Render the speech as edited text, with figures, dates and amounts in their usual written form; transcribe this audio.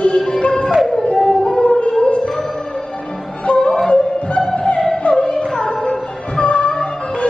更夫無了心，我們給旅行。